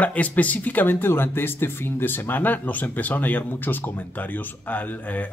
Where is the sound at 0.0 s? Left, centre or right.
Left.